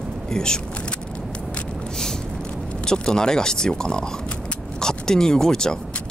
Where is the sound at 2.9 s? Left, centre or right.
Centre.